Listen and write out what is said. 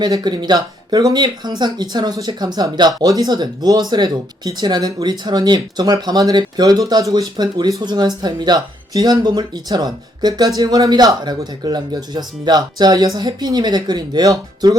댓글입니다. 별곰님 항상 이찬원 소식 감사합니다. 어디서든 무엇을 해도 빛이 나는 우리 찬원님, 정말 밤하늘의 별도 따주고 싶은 우리 소중한 스타입니다. 귀한 보물 이찬원 끝까지 응원합니다. 라고 댓글 남겨주셨습니다. 자, 이어서 해피님의 댓글인데요.